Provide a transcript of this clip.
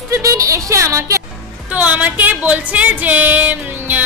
দিন এসে আমাকে বলছে যে।